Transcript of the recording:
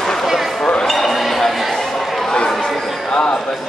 First, and then you have later in the season. Ah, but.